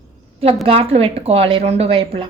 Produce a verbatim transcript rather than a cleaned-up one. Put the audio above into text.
ఇట్లా ఘాట్లు పెట్టుకోవాలి రెండు వైపులా.